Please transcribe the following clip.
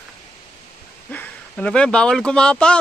Ano ba yan? Bawal gumapang.